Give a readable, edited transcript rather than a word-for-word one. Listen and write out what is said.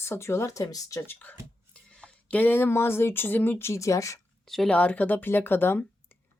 Satıyorlar, temiz cacık. Gelelim Mazda 323 GTR. Şöyle arkada plakada.